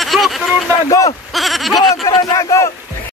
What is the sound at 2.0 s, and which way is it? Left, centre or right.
Speech, left.